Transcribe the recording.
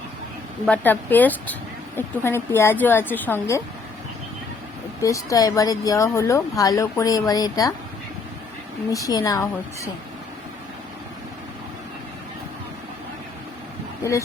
বাটা paste, একটুখানি পেঁয়াজও আছে সঙ্গে। পেস্টটা এবারে দেওয়া হলো, ভালো করে এবারে এটা মিশিয়ে নেওয়া হচ্ছে। তেলের।